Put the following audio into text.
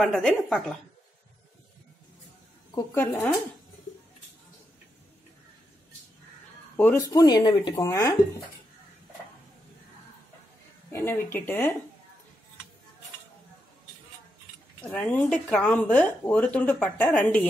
பண்ணுறதுன்னு பார்க்கலாம். குக்கரில் ஒரு ஸ்பூன் எண்ணெய் விட்டுக்கோங்க. எண்ணெய் விட்டுட்டு 2 கிராம்பு, ஒரு துண்டு பட்டை, 2